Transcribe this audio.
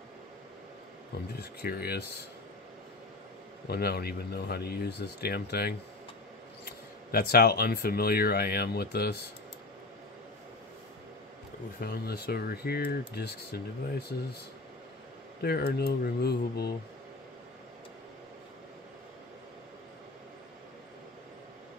I'm just curious. Well, I don't even know how to use this damn thing. That's how unfamiliar I am with this. We found this over here, disks and devices. There are no removable.